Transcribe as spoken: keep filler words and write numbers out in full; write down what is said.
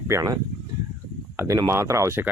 ആണ്. അതിന് മാത്രം ആവശ്യക്കാർ.